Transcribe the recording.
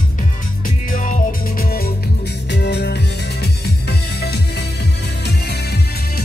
بیابونو دوست دارم.